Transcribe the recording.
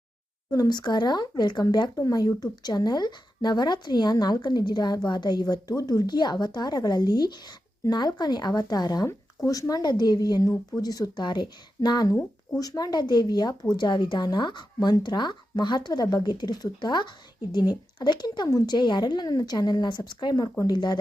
ನಮಸ್ಕಾರ, welcome back to my YouTube channel. ನವರಾತ್ರಿಯ ನಾಲ್ಕನೇ ದಿನವಾದ ಇವತ್ತು ದುರ್ಗಿಯ ಅವತಾರಗಳಲ್ಲಿ ನಾಲ್ಕನೇ ಅವತಾರ ಕೂಷ್ಮಾಂಡ ದೇವಿಯನ್ನು ಪೂಜಿಸುತ್ತಾರೆ. ನಾನು ಕೂಷ್ಮಾಂಡ ದೇವಿಯ ಪೂಜಾ ವಿಧಾನ, ಮಂತ್ರ, ಮಹತ್ವದ ಬಗ್ಗೆ ತಿಳಿಸುತ್ತಾ ಇದ್ದೀನಿ. ಅದಕ್ಕಿಂತ ಮುಂಚೆ ಯಾರೆಲ್ಲ ನನ್ನ ಚಾನೆಲ್ನ ಸಬ್ಸ್ಕ್ರೈಬ್ ಮಾಡ್ಕೊಂಡಿಲ್ಲ,